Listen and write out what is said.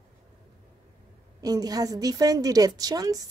And it has different directions.